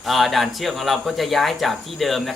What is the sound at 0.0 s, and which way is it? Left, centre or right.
Speech, centre.